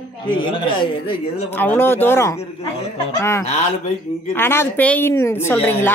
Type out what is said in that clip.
அவ்வளோ தூரம். 4 பைக் இங்க. ஆனால் அது பேயின்னு சொல்கிறீங்களா?